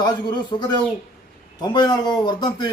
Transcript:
రాజ్గురు సుఖదేవ్ 94వ వర్ధంతి.